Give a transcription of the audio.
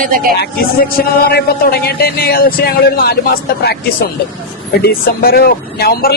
Practice section എന്ന് പറയുമ്പോൾ തുടങ്ങിയിട്ട് തന്നെ ഏകദേശം ഞങ്ങളൊരു 4 മാസത്തെ പ്രാക്ടീസ് ഉണ്ട്. ഡിസംബർ നവംബറിൽ.